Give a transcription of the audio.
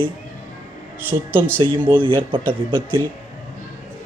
சுத்தம் செய்யும் போது ஏற்பட்ட விபத்தில்.